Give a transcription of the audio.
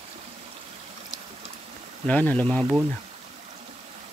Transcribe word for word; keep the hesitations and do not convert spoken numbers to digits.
Wala na, lumabo na.